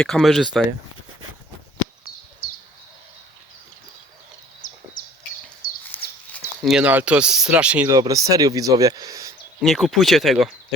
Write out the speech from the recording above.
Kamerzysta, nie? Nie no, ale to jest strasznie niedobre, serio widzowie. Nie kupujcie tego.